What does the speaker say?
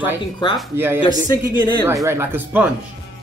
Talking crap. They're sinking it in. Right, like a sponge.